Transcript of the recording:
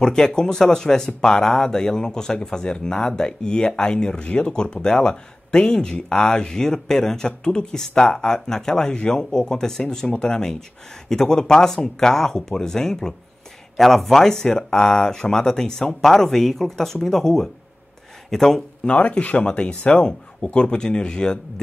Porque é como se ela estivesse parada e ela não consegue fazer nada e a energia do corpo dela tende a agir perante a tudo que está naquela região ou acontecendo simultaneamente. Então, quando passa um carro, por exemplo, ela vai ser a chamada atenção para o veículo que está subindo a rua. Então, na hora que chama atenção, o corpo de energia